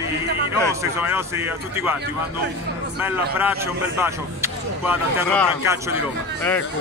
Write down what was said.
I nostri, insomma, i nostri a tutti quanti, quando un bel abbraccio e un bel bacio qua dal Teatro Brancaccio di Roma. Ecco.